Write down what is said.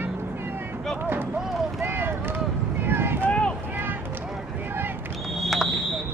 Go.